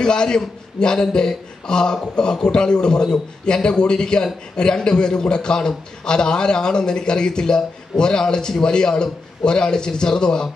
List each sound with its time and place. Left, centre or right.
0.0 s a man's voice: left